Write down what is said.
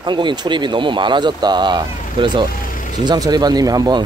한국인 출입이 너무 많아졌다. 그래서 진상처리반님이 한번.